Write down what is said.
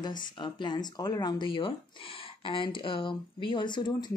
the plants all around the year. And we also don't